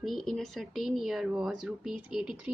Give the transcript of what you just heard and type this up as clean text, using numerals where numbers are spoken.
In a certain year was rupees 83.